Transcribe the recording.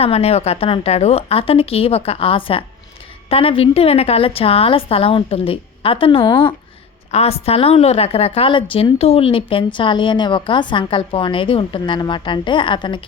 అనే ఒక అతను ఉంటాడు. అతనికి ఒక ఆశ. తన ఇంటి వెనకాల చాలా స్థలం ఉంటుంది. అతను ఆ స్థలంలో రకరకాల జంతువుల్ని పెంచాలి అనే ఒక సంకల్పం అనేది ఉంటుందన్నమాట. అంటే అతనికి.